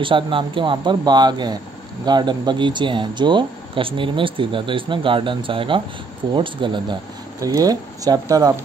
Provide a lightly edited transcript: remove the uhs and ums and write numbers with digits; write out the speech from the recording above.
निशात नाम के वहाँ पर बाग हैं, गार्डन, बगीचे हैं जो कश्मीर में स्थित है। तो इसमें गार्डन्स आएगा, फोर्ट्स गलत है। तो ये चैप्टर आप।